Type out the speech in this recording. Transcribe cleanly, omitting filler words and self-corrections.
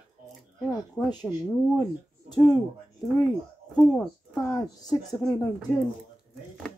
Without question. 1, 2, 3, 4, 5, 6, 7, 8, 9, 10.